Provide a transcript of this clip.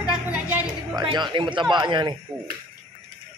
Banyak ni martabaknya ni.